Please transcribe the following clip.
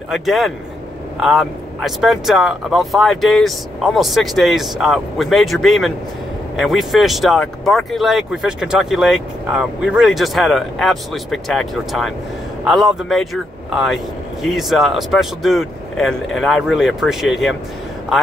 Again, I spent about 5 days, almost 6 days, with Major Beaman, and we fished Barkley Lake, we fished Kentucky Lake. We really just had an absolutely spectacular time. I love the Major. He's a special dude, and I really appreciate him.